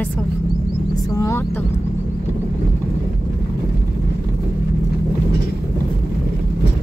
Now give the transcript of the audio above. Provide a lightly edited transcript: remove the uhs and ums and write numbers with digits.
Su moto.